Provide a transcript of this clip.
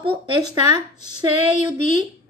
Está cheio de